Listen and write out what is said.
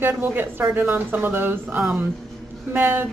Good, we'll get started on some of those meds.